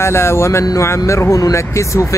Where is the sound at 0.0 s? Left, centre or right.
Left.